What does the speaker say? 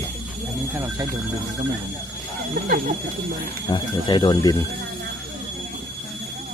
อันนี้ถ้าเราใช้โดรนบินก็ไม่เห็น นะเดี๋ยวใช้โดรนบิน